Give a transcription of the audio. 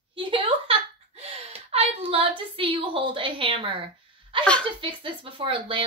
You? I'd love to see you hold a hammer. I have to fix this before a